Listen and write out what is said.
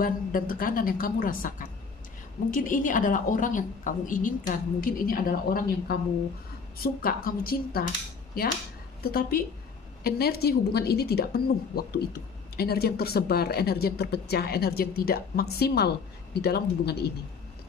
Dan tekanan yang kamu rasakan. Mungkin ini adalah orang yang kamu inginkan, mungkin ini adalah orang yang kamu suka, kamu cinta, ya. Tetapi energi hubungan ini tidak penuh waktu itu. Energi yang tersebar, energi yang terpecah, energi yang tidak maksimal di dalam hubungan ini.